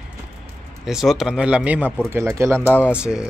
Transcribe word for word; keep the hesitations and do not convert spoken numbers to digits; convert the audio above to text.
Es otra, no es la misma, porque la que él andaba se,